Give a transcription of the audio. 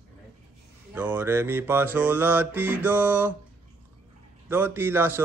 Do, re, mi, fa, sol, la, ti, do. Do, ti, la, sol.